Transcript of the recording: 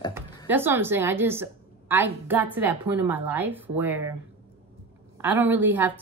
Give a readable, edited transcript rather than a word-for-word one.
That's what I'm saying. I got to that point in my life where I don't really have